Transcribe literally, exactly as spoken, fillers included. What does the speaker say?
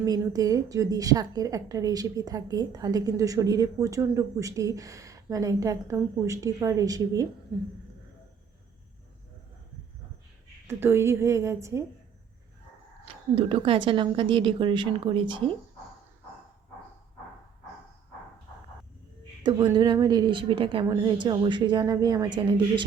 মেনুতে যদি শাকের একটা রেসিপি থাকে তাহলে কিন্তু শরীরে প্রচণ্ড পুষ্টি, মানে এটা একদম পুষ্টিকর রেসিপি। তো তৈরি হয়ে গেছে। দুটো কাঁচা লঙ্কা দিয়ে ডেকোরেশন করেছি। তো বন্ধুরা, আমার এই রেসিপিটা কেমন হয়েছে অবশ্যই জানাবে। আমার চ্যানেলটিকে।